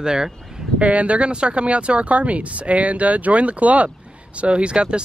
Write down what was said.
There, and they're gonna start coming out to our car meets and join the club. So he's got this.